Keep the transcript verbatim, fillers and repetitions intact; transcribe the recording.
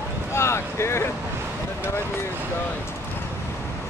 Fuck, dude. I had no idea he was going.